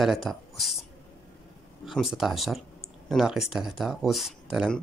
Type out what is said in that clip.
3 أس 15 ناقص 3 أس مثلا.